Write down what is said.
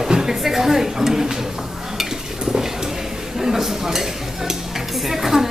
백색 카레 있거든요. 백색 카레? 백색 카레.